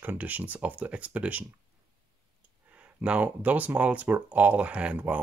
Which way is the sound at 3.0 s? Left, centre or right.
Right.